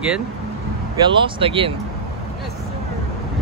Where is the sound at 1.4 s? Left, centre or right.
Centre.